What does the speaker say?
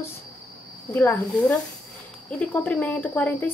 de largura e de comprimento 45.